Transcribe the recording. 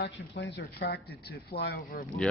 Action planes are attracted to fly over.